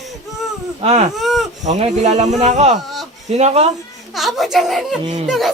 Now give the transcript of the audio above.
Ah, o ngayon, kilala mo na ako. Sino ako? Apo Chalyn!